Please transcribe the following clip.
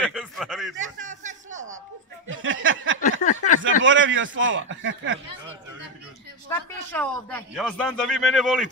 Stari. Zaboravio slova. Šta piše ovde? Ja znam da vi mene volite.